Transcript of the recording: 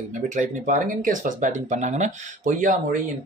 Maybe try பண்ணி பாருங்க. In case first batting பண்ணாங்கன்னா பொய்யா மொழியின்.